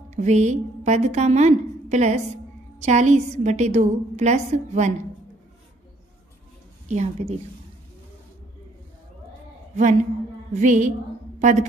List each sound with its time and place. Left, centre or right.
0.1 s a woman's voice: right
6.9 s a woman's voice: right
10.5 s a woman's voice: right